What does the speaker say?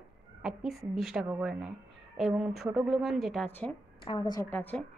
এক পিস 20 টাকা করে নেয়। এবং ছোটো গ্লুগান যেটা আছে, আমার কাছে একটা আছে।